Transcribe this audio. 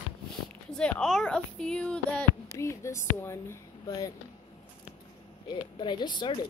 Because there are a few that beat this one, but I just started.